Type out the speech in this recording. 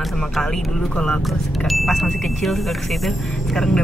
Sama kali dulu kalau aku suka, pas masih kecil suka ke situ, sekarang udah.